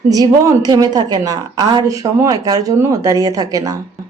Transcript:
জীবন থেমে থাকে না, আর সময় কারোর জন্য দাঁড়িয়ে থাকে না।